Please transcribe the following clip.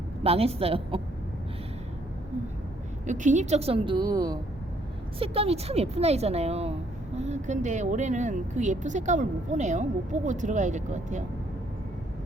망했어요. 이 긴잎적성도 색감이 참 예쁜 아이잖아요. 아, 근데 올해는 그 예쁜 색감을 못 보네요. 못 보고 들어가야 될 것 같아요.